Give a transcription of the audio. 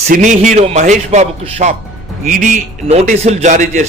Cine hero Mahesh బాబుకు shock. ED నోటీసులు జారీ చేసిన.